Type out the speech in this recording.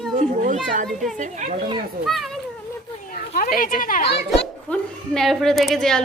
এই যে এখন ন্যাড়াফুড়ে থেকে যে আলু।